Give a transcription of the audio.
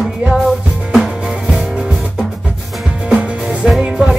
Me out? Is anybody?